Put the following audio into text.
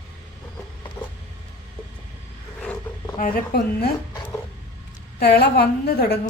അരപ്പൊന്ന് തിള വന്ന് തുടങ്ങും.